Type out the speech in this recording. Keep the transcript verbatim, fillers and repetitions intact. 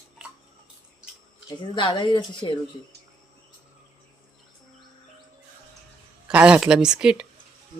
त्याची दादागिरी असते शेरूची. काय घातला बिस्किट?